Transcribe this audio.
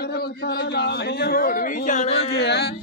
ہن وی جانا اے۔